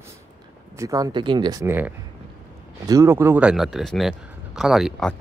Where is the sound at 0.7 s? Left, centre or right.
Centre.